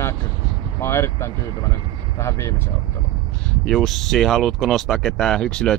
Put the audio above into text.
Näkyy. Mä oon erittäin tyytyväinen tähän viimeiseen otteluun. Jussi, haluatko nostaa ketään yksilöitä?